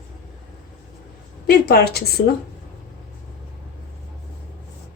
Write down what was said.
Bir parçasını.